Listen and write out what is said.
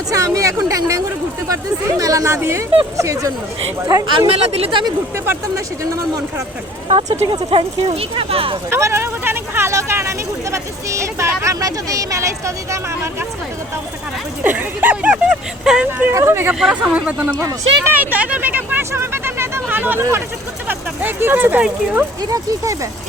আচ্ছা, আমি এখন ড্যাং ড্যাং করে ঘুরতে পারতেছি মেলা না দিয়ে, সেই জন্য। আর মেলা দিলে তো আমি ঘুরতে পারতাম না, সেজন্য আমার মন খারাপ থাকে। আচ্ছা ঠিক আছে, thank you. কি খাবা? আমার অনুভূতি অনেক ভালো, কারণ আমি ঘুরতে পারতেছি। বা আমরা যদি মেলা স্টল দিতাম, আমার কাজ করতে করতে অবস্থা খারাপ হয়ে যেত। Thank you. এত মেকআপ করার সময় পেত না বলো। সেটাই তো, এত মেকআপ করার সময় পেতাম না, এত ভালো ভালো ফটোশুট করতে পারতাম না। আচ্ছা, thank you. এটা কি খাইবে?